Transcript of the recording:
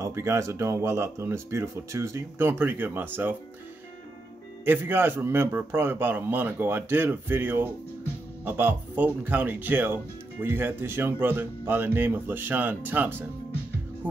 I hope you guys are doing well out there on this beautiful Tuesday. I'm doing pretty good myself. If you guys remember, probably about a month ago, I did a video about Fulton County Jail where you had this young brother by the name of LaShawn Thompson, who